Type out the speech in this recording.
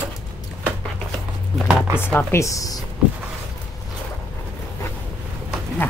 Berlapis-lapis. Nah,